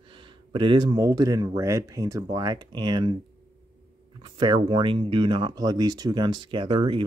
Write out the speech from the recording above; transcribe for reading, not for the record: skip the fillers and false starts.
But it is molded in red, painted black, and fair warning, do not plug these two guns together.